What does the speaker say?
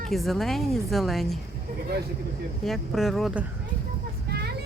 Такі зелені, зелені. Як природа.